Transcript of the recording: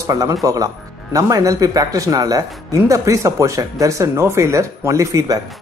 பண்ணாமல் போகலாம். நம்ம NLP பிராக்டிஷனால இந்த presupposition, there is no failure, only feedback.